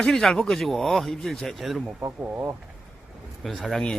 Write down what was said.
확실히 잘 벗겨지고 입질 제대로 못 받고. 그래서 사장님.